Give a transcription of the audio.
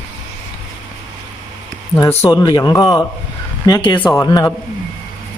นะโซนเหลียงก็ เนื้อเกสรนะครับ